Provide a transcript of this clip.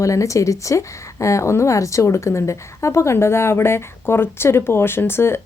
തന്നെ ചെരിച്ച് ഒന്ന് വരച്ചു കൊടുക്കുന്നുണ്ട്. അപ്പോൾ കണ്ടോ, അവിടെ കുറച്ചൊരു പോർഷൻസ്.